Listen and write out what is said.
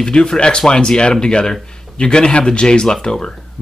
If you do it for x, y, and z, add them together, you're going to have the j's left over.